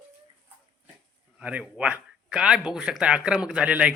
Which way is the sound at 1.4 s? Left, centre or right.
Centre.